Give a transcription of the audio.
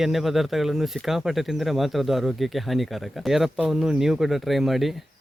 ಎಣ್ಣೆ ಪದಾರ್ಥಗಳನ್ನು ಸಿಕ್ಕಾಪಟ್ಟೆ ತಿಂದರೆ ಮಾತ್ರ ಅದು ಆರೋಗ್ಯಕ್ಕೆ ಹಾನಿಕಾರಕ. ಏರಪ್ಪವನ್ನು ನೀವು ಕೂಡ ಟ್ರೈ ಮಾಡಿ.